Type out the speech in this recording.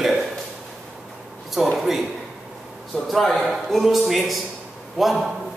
It's all three. So tri, unus means one.